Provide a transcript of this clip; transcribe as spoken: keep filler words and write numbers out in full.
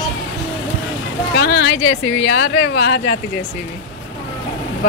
कहाँ है जैसी भी यार, बाहर जाती जैसी भी।